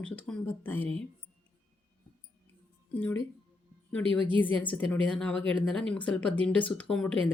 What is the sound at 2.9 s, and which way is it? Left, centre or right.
Speech, centre.